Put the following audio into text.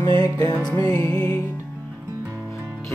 Make ends meet.